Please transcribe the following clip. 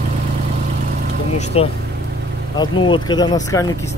Потому что одну вот, когда наскальники